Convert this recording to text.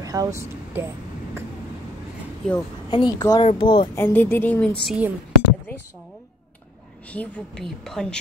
House deck. Yo, and he got our ball, and they didn't even see him. If they saw him, he would be punched.